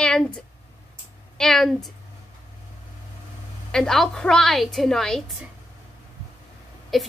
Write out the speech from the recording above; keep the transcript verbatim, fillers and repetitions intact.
And, and, and I'll cry tonight if